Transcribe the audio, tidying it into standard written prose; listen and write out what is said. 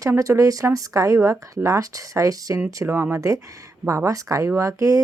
আমরা চলে এসেছিলাম skywalk, last site scene ছিল আমাদের। বাবা, স্কাইওয়াকে